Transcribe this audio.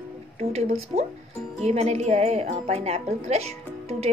2 tablespoon. ये मैंने लिया है पाइनएप्पल क्रश 2।